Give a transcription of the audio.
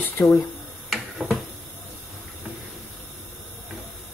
يستوي.